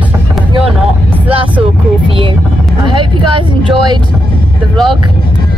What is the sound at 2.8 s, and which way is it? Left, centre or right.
Speech, centre.